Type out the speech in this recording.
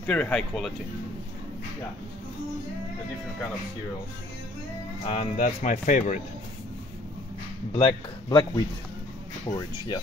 Very high quality. Yeah, the different kind of cereals. And that's my favorite. Black wheat porridge, yes.